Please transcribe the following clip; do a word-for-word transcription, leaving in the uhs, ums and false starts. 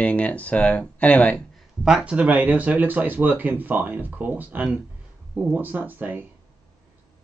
It. So anyway, back to the radio. So it looks like it's working fine, of course. And oh, what's that say?